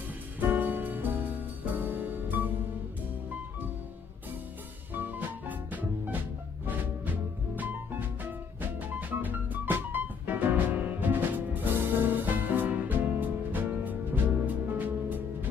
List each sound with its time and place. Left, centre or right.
0.4 s music: right
4.9 s music: right